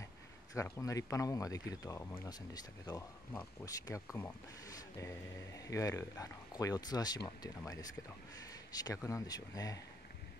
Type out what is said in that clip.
ですからこんな立派な門ができるとは思いませんでしたけど、まあ、こう四脚門、いわゆるここ四つ足門っていう名前ですけど、四脚なんでしょうね。